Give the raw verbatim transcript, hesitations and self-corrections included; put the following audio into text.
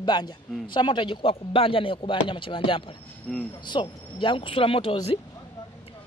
Bbanja. Mm. Sula Moto egikuwa ku bbanja nekubanja mu kibanja mpola. Mm. So jangu kusula Motors.